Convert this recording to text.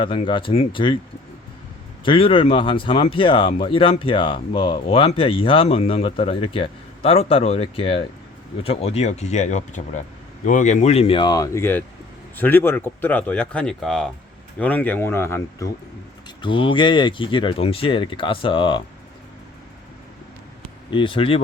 라든가 전류를 뭐 한 3A, 뭐 1A, 뭐 5A 이하 먹는 것들은 이렇게 따로따로 이렇게 이쪽 오디오 기계 요 비춰보라. 요게 물리면 이게 슬리버를 꼽더라도 약하니까 요런 경우는 한 두 개의 기기를 동시에 이렇게 까서 이 슬리버.